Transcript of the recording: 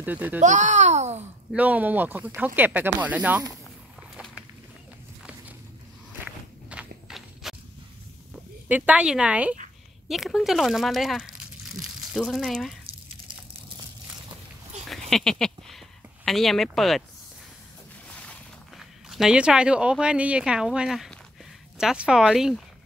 ดูดูดูดู Wow. ร่วงลงมาหมดเขาเก็บไปกันหมดแล้วเนาะลิต้าอยู่ไหน นี่ก็เพิ่งจะหล่นออกมาเลยค่ะ ดูข้างในไหม อันนี้ยังไม่เปิด Now you try to open นี่ you can open นะ Just falling.